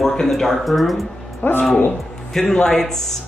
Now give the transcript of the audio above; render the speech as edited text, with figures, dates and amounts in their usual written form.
Work in the dark room. That's cool. Hidden lights.